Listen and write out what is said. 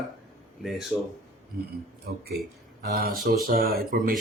Lezo. Okay. So sa information